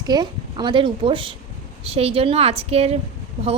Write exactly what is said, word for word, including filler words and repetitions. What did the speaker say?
আজকে আমাদের উপোস, সেই জন্য আজকের। ভগবান।